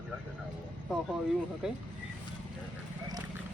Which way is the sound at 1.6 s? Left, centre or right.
Centre.